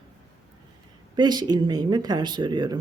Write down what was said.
5 ilmeğimi ters örüyorum.